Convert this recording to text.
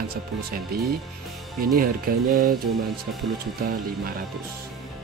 10 cm. Ini harganya cuma 10.500.000.